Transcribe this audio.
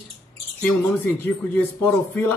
Tem o nome científico de Sporophila